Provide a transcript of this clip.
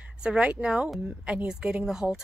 So right now, and he's getting the halter.